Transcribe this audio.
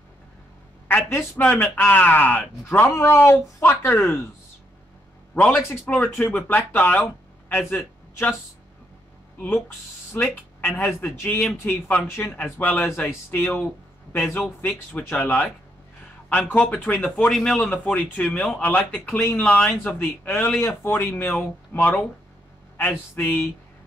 At this moment are, drumroll fuckers, Rolex Explorer 2 with black dial, as it just looks slick and has the GMT function as well as a steel bezel fixed, which I like. I'm caught between the 40mm and the 42mm. I like the clean lines of the earlier 40mm model as the